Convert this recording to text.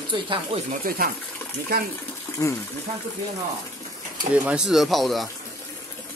最烫，为什么最烫？你看，你看这边哦，也蛮适合泡的啊。